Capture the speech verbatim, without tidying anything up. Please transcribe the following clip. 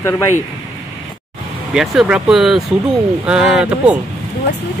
Terbaik. Biasa berapa sudu uh, tepung? Dua sudu.